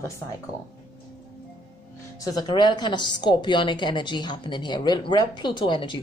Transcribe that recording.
Cycle. So it's like a real kind of scorpionic energy happening here, real Pluto energy.